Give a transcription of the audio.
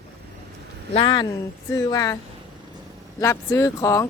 ร้านชื่อว่า รับซื้อของ